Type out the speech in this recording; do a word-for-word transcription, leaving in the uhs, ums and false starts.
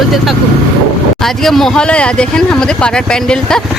বলতে থাকুন। আজকে মহালয়া, দেখেন আমাদের পাড়ার প্যান্ডেলটা।